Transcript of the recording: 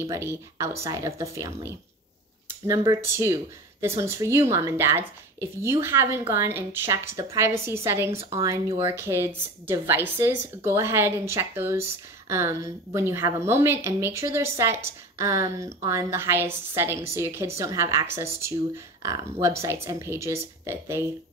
Anybody outside of the family. Number two, this one's for you, mom and dads. If you haven't gone and checked the privacy settings on your kids' devices, go ahead and check those when you have a moment and make sure they're set on the highest settings so your kids don't have access to websites and pages that they